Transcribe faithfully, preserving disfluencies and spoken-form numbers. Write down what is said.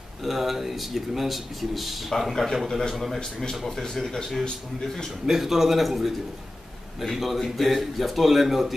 ε, οι συγκεκριμένες επιχειρήσεις. Υπάρχουν κάποια αποτελέσματα μέχρι στιγμής από αυτές τις διαδικασίες των διευθύνσεων; Μέχρι τώρα δεν έχουν βρει τίποτα. Μέχρι τώρα δεν... Και γι' αυτό λέμε ότι